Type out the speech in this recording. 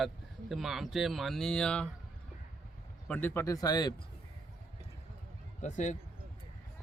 ते आमचे माननीय पंडित पाटील साहेब तसेच.